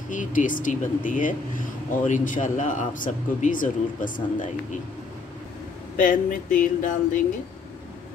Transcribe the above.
ही tasty बनती है और इंशाल्लाह आप सबको भी ज़रूर पसंद आएगी। पैन में तेल डाल देंगे।